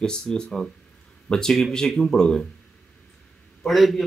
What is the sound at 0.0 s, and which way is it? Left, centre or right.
Speech, centre.